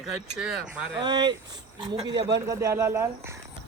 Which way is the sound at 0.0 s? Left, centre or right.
Centre.